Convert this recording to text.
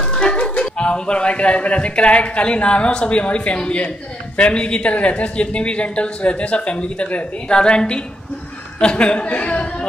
हाँ, ऊपर हमारे किराए पर रहते हैं, किराए का खाली नाम है और सभी हमारी फैमिली है, फैमिली की तरह रहते हैं। जितने भी रेंटल्स रहते हैं सब फैमिली की तरह रहते हैं। राधा आंटी।